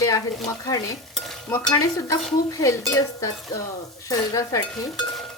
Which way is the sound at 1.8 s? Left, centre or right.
Left.